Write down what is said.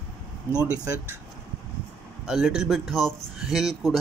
No defect. A little bit of hill could